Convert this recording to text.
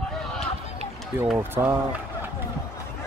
Bir orta.